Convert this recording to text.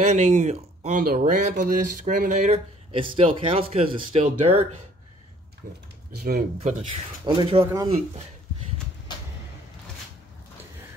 Standing on the ramp of the discriminator, it still counts because it's still dirt. Just gonna put the other truck on.